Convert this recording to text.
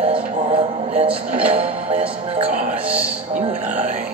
Because you and I.